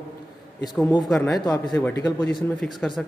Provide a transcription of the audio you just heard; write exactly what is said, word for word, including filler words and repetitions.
इसको मूव करना है तो आप इसे वर्टिकल पोजीशन में फिक्स कर सकते।